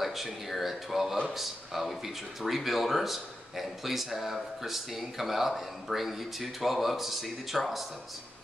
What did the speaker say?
Collection here at 12 Oaks. We feature three builders, and please have Christine come out and bring you to 12 Oaks to see the Charlestons.